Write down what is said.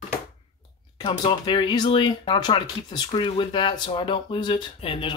Comes off very easily. I'll try to keep the screw with that so I don't lose it. And there's